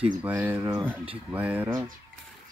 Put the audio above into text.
ठिक भएर।